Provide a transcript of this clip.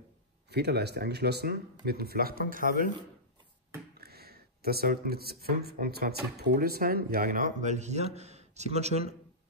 Federleiste angeschlossen mit dem Flachbandkabel. Das sollten jetzt 25 Pole sein. Ja genau, weil hier sieht man schön,